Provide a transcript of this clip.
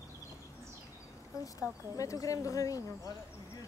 Onde está o creme? Mete o creme do rabinho.